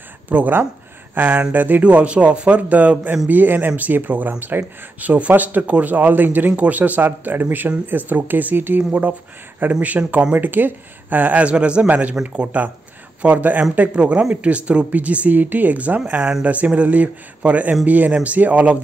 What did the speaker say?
program, and they do also offer the MBA and MCA programs, right? So first course, all the engineering courses are admission is through KCET mode of admission, COMEDK, as well as the management quota. For the MTech program, it is through PGCET exam, and similarly for MBA and MCA, all of